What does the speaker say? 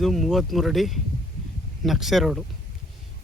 ಇದು 33 ಅಡಿ ನಕ್ಷೆ ರೋಡು.